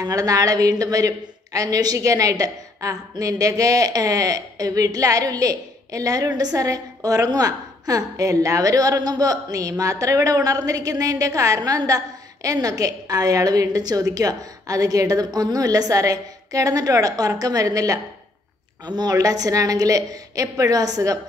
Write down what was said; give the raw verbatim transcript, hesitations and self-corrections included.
ഞങ്ങൾ നാളെ വീണ്ടും വരും അന്വേഷിക്കാനായിട്ട്. ആ, നിന്റെയൊക്കെ വീട്ടിലാരുമില്ലേ? എല്ലാവരും ഉണ്ട് സാറേ, ഉറങ്ങുക. എല്ലാവരും ഉറങ്ങുമ്പോൾ നീ മാത്രം ഇവിടെ ഉണർന്നിരിക്കുന്നതിന്റെ കാരണം എന്താ എന്നൊക്കെ അയാൾ വീണ്ടും ചോദിക്കുക. അത് കേട്ടതും ഒന്നുമില്ല സാറേ, കിടന്നിട്ട് ഉറക്കം വരുന്നില്ല. മോളുടെ അച്ഛനാണെങ്കിൽ എപ്പോഴും അസുഖം.